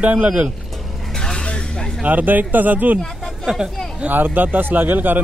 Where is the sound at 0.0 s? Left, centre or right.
Right.